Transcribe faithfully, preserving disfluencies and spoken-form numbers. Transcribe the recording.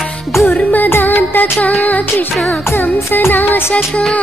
దుర్మదాంతకా Krishna కంసనాశకా.